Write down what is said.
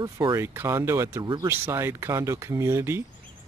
For a condo at the Riverside Condo Community.